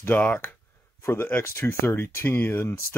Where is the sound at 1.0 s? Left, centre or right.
Left.